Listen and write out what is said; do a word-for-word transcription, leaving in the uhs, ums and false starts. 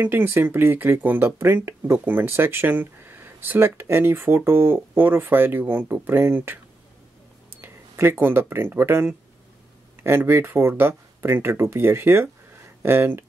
Printing, simply click on the print document section, select any photo or a file you want to print, click on the print button and wait for the printer to appear here. And